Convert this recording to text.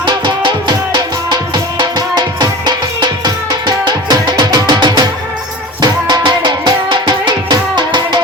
બહુચરમાં છે. મારી.